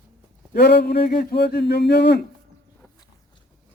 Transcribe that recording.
여러분에게 주어진 명령은.